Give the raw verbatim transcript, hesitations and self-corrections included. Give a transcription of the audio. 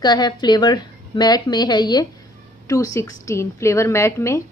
का है, flavour mat में है ये to sixteen flavour mat में।